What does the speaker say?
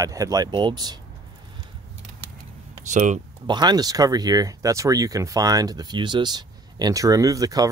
Headlight bulbs. So behind this cover here, that's where you can find the fuses. And to remove the cover,